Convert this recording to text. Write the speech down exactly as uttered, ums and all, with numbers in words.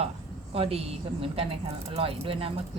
ก็ดีก็เหมือนกันนะคะอร่อยด้วยนะมะเขือ